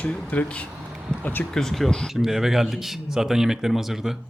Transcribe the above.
Direkt açık gözüküyor. Şimdi eve geldik. Zaten yemeklerim hazırdı.